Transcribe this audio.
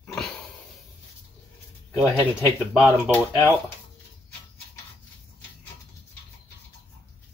Go ahead and take the bottom bolt out.